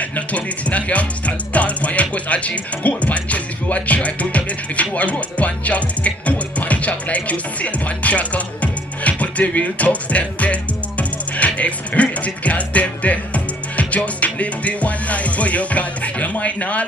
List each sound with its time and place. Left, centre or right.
0.1 s speech: left
9.0 s music: left